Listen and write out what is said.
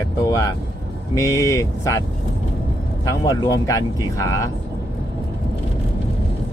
ตัว มีสัตว์ ทั้งหมดรวมกันกี่ขา